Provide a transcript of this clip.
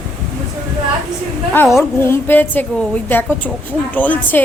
আর ওর ঘুম পেয়েছে গো, ওই দেখো চোখ মুখ টলছে।